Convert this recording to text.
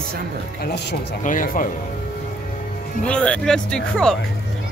Sandberg. I love Sean Sandberg. Can I get a photo? We're going to do Croc.